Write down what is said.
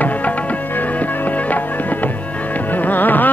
(no speech)